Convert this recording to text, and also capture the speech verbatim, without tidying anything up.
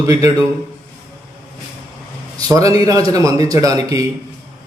బిడ్డడు స్వర నీరాజనం అందించడానికి.